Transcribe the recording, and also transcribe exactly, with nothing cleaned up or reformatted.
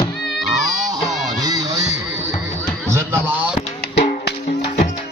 हाँ जी जिंदाबाद।